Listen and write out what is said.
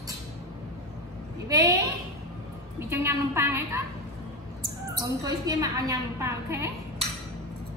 ប៊ីប៊ីចង់ញ៉ាំនំប៉័ងអីកូនអង្គុយស្ងៀមមកឲ្យញ៉ាំនំប៉័ង OK។